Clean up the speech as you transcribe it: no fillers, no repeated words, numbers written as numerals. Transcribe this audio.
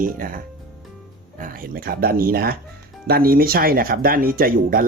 นะ เห็นไหมครับ ด้านนี้นะ ด้านนี้ไม่ใช่นะครับ ด้านนี้จะอยู่ด้าน